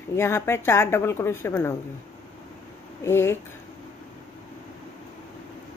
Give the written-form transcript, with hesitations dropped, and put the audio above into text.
यहाँ पे 4 double crochet बनाऊंगी। 1।